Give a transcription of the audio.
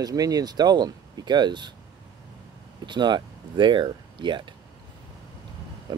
His minions tell him, because it's not there yet. Let